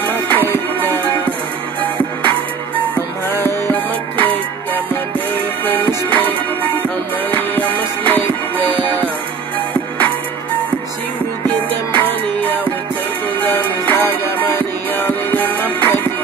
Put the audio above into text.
My cake now. I'm high on my cake, got my baby from the snake. I'm money on my snake, yeah. She was getting that money, I was taking diamonds. I got money all in my pocket.